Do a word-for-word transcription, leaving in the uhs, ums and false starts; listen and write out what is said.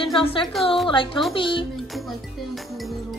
Draw circle like Toby. Make it like this a little.